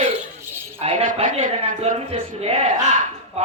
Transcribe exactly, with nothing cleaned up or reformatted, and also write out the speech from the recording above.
అయినా పని లేదా నన్ను దూరం చేస్తుంది. ఆ.